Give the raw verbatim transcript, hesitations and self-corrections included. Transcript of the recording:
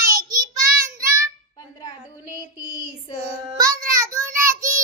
एकी पंधरा. पंधरा दुने तीस. पंधरा दुने.